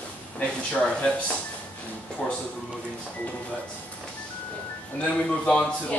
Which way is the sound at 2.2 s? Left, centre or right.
Centre.